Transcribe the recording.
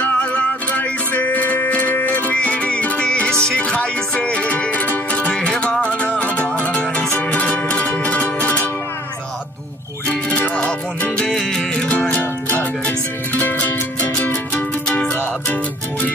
লাগাইছে, পিরিতি শিখাইছে, দেওয়ানা বানাইছে, জাদু করিয়া বন্দে মায়া লাগাইছে, জাদু।